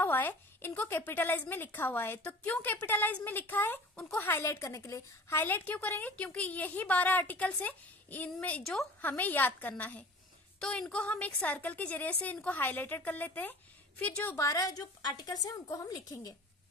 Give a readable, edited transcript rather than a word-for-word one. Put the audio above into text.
हुआ है, इनको कैपिटलाइज में लिखा हुआ है। तो क्यों कैपिटलाइज में लिखा है? उनको हाईलाइट करने के लिए। हाईलाइट क्यों करेंगे? क्योंकि यही 12 आर्टिकल्स है इनमें जो हमें याद करना है। तो इनको हम एक सर्कल के जरिए से इनको हाईलाइटेड कर लेते हैं। फिर जो 12 जो आर्टिकल्स हैं उनको हम लिखेंगे।